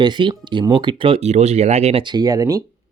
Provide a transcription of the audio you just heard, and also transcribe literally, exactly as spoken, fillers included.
చేసి ఈ మోకిట్లో ఈరోజు ఎలాగైనా చేయాలని.